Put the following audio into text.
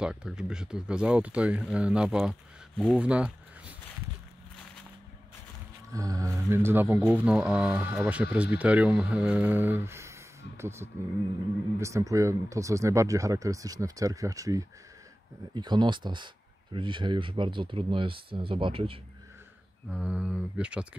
Tak, tak żeby się to zgadzało. Tutaj nawa główna. Między nawą główną a właśnie prezbiterium to, co występuje to, co jest najbardziej charakterystyczne w cerkwiach, czyli ikonostas, który dzisiaj już bardzo trudno jest zobaczyć. W bieszczadzkiej